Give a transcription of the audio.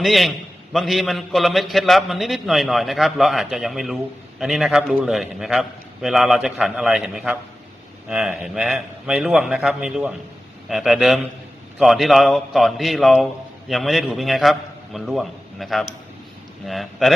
นี่เองบางทีมันกลเม็ดเคล็ดลับมันนิดๆหน่อยๆนะครับ เราอาจจะยังไม่รู้ อันนี้นะครับรู้เลยเห็นไหมครับ เวลาเราจะขันอะไรเห็นไหมครับ เห็นไหมฮะไม่ร่วงนะครับ ไม่ร่วงแต่เดิมก่อนที่เรายังไม่ได้ถูเป็นไงครับ มันร่วงนะครับ นะแต่